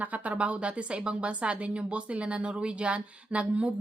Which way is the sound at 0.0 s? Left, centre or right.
Right.